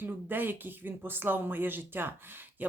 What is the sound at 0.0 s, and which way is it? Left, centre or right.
Speech, right.